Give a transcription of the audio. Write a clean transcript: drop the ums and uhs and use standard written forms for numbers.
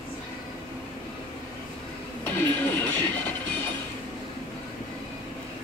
旅客流逝。